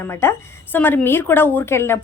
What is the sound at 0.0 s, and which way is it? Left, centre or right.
A woman's voice, centre.